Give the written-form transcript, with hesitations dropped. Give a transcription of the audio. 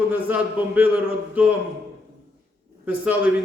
Назад бомбили роддом, писали в.